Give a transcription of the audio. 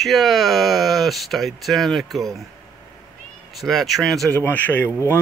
Just identical. So that translates. I want to show you one